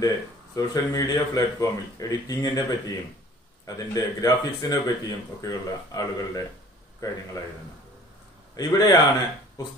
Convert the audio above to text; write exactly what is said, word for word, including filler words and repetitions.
Social media പ്ലാറ്റ്ഫോമിൽ എഡിറ്റിങ്ങിനെ പറ്റിയും അതിന്റെ ഗ്രാഫിക്സിനെ പറ്റിയും ഒക്കെയുള്ള ആളുകളുടെ കാര്യങ്ങളായിരുന്നു. ഇവിടെയാണ്.